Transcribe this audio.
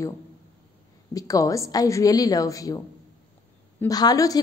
Because I really love you. ভালো থেকো।